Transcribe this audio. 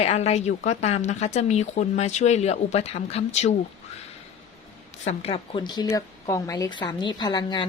อะไรอยู่ก็ตามนะคะ จะมีคนมาช่วยเหลืออุปถัมภ์ค้ำชู สำหรับคนที่เลือกกองหมายเลข3นี้พลังงาน